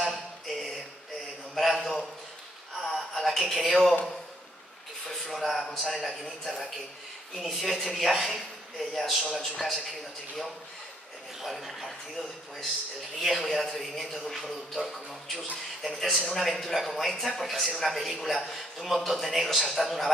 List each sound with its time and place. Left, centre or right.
0.1 s a sound: centre
3.3 s speech: centre
5.0 s a sound: centre
5.4 s a man's voice: centre
11.4 s a man's voice: centre
17.5 s a man's voice: centre